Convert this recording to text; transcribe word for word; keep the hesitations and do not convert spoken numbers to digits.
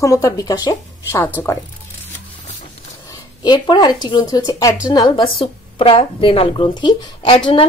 ক্ষমতা বিকাশে সাহায্য করে। এরপরে আরেকটি গ্রন্থি হচ্ছে অ্যাড্রেনাল বা সুপ্রারেনাল গ্রন্থি। অ্যাড্রেনাল।